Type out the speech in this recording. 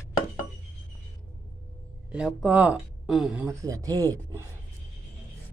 แล้วก็ มะเขือเทศ